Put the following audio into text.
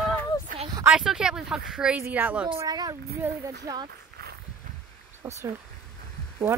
Okay. I still can't believe how crazy that looks. Lord, I got really good shots. Also, what?